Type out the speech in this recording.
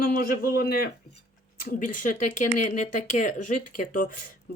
Може, було не більше таке, не таке жидке, то.